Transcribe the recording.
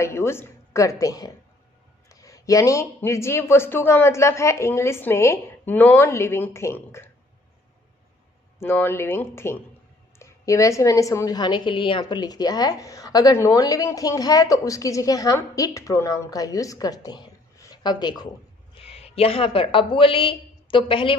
Use करते हैं। यानी निर्जीव वस्तु का मतलब है इंग्लिश में non living thing, non living thing. ये वैसे मैंने समझाने के लिए यहाँ पर लिख दिया है। अगर non living thing है तो उसकी जगह हम it pronoun का यूज करते हैं। अब देखो यहाँ पर अबू अली, तो पहली